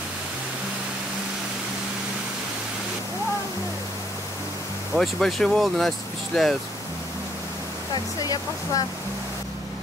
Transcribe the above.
Очень большие волны нас впечатляют. Так, все, я пошла.